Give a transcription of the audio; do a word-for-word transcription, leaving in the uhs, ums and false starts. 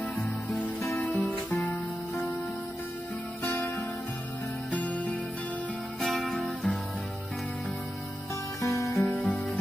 (no speech)